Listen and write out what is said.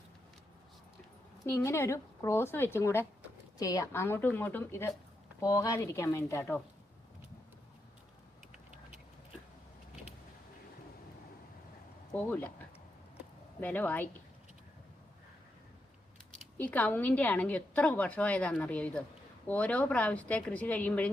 ഇനി ഇങ്ങനെ ഒരു ക്രോസ് വെച്ചും കൂടെ ചെയ്യാം, അങ്ങോട്ടും ഇങ്ങോട്ടും ഇത് പോകാതിരിക്കാൻ വേണ്ടിയിട്ടാട്ടോ. പോകില്ല, ബലമായി. ഈ കവുങ്ങിന്റെ ആണെങ്കിൽ എത്ര വർഷമായതാണെന്നറിയോ ഇത്. ഓരോ പ്രാവശ്യത്തെ കൃഷി കഴിയുമ്പോഴും.